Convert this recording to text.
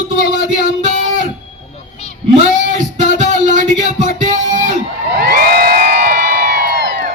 हिंदुत्ववादी आमदार महेश दादा लांडगे पाटील.